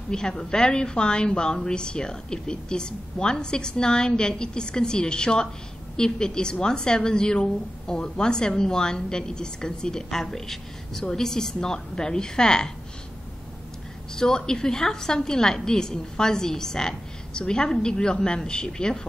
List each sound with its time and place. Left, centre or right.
0.1 s a woman's voice: centre
14.1 s a woman's voice: centre